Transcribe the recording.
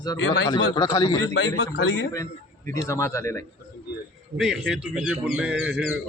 थोडा खाली घे. बाईक बघ, खाली घे. निधी जमा झालेला आहे. नाही, हे तुम्ही जे बोलले हे.